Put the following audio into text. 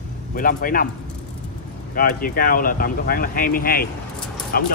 15,5. Rồi chiều cao là tầm có khoảng là 22. Tổng.